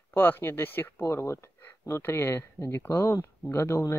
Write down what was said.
Пахнет до сих пор вот внутри одеколон годов,